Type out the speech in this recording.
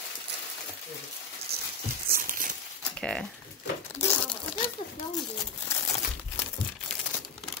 Okay. What does the film do?